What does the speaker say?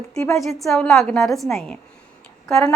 ती भाजी चव लागणारच नाही आहे, कारण.